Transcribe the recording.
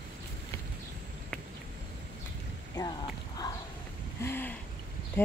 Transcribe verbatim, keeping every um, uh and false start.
야.